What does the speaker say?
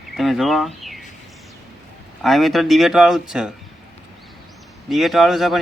તમે જુઓ, આ મિત્રો દિવેટવાળું જ છે, દિવેટવાળું છે પણ.